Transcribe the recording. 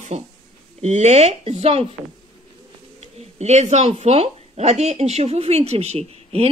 Les enfants. Les enfants غادي نشوفوا فين تمشي.